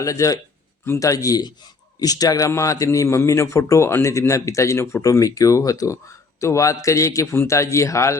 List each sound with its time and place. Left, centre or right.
0.0 s a man's voice: left